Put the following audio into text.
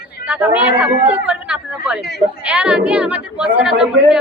টাকা মেরে খাবো, কি করবেন আপনারা করেন। এর আগে আমাদের বসেরা যখন।